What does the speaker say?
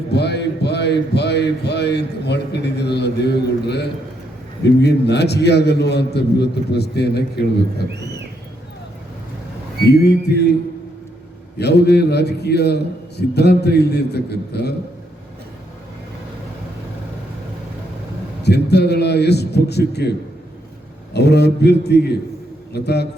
ಬಾಯ್ ಬಾಯ್ ಬಾಯ್ ಬಾಯ್ ಅಂತ ಮಾಡ್ಕೊಂಡಿದ್ದೀರಲ್ಲ ದೇವೇಗೌಡ್ರೆ, ನಿಮಗೆ ನಾಚಿಕೆ ಆಗಲ್ವಾ ಅಂತ ಇವತ್ತು ಪ್ರಶ್ನೆಯನ್ನು ಕೇಳಬೇಕಾಗ್ತದೆ. ಈ ರೀತಿ ಯಾವುದೇ ರಾಜಕೀಯ ಸಿದ್ಧಾಂತ ಇಲ್ಲದೆ ಇರ್ತಕ್ಕಂಥ ಜನತಾದಳ ಎಸ್ ಪಕ್ಷಕ್ಕೆ ಅವರ ಅಭ್ಯರ್ಥಿಗೆ ಮತ.